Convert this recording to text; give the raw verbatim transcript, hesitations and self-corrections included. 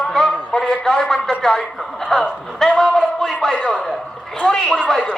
पण हे काय म्हणतं ते ऐक. नाही, मग आम्हाला पुरी पाहिजे होत्या. पुरी? पुरी पाहिजे.